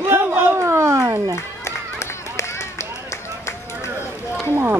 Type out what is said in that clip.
Come on. Come on.